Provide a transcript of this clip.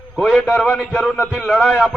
કોઈએ ડરવાની જરૂર નથી. લડાઈ.